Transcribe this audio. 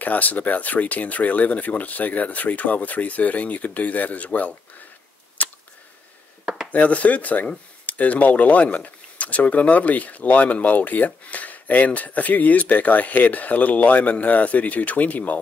Cast at about 310, 311. If you wanted to take it out to 312 or 313, you could do that as well. Now the third thing is mold alignment. So we've got a lovely Lyman mold here, and a few years back I had a little Lyman 3220 mold.